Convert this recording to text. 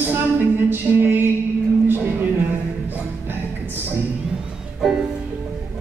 Something had changed in your eyes. I could see it.